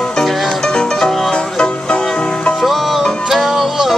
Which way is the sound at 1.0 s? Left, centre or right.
Centre.